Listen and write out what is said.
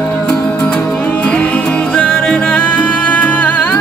জানে না।